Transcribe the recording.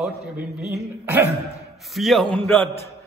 Ich habe in Wien 400.